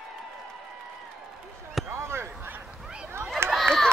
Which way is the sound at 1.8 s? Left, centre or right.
Right.